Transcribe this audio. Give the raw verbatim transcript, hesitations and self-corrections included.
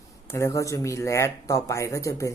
แล้วก็จะมีแรดต่อไปก็จะเป็น